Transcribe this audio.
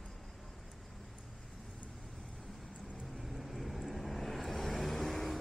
(no speech)